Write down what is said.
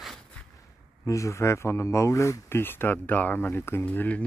Niet zo ver van de molen, die staat daar, maar die kunnen jullie niet.